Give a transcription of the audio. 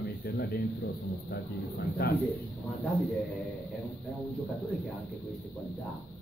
Metterla dentro sono stati fantastici. Ma Davide è un giocatore che ha anche queste qualità.